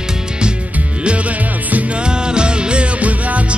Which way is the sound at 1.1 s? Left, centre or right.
Right.